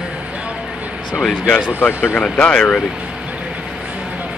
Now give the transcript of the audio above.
Some of these guys look like they're going to die already.